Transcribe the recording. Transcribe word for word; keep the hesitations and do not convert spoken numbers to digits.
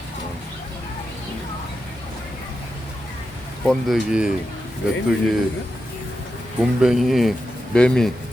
어. 번데기, 메뚜기, 곰뱅이, 매미.